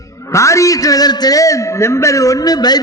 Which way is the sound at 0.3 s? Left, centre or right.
Left.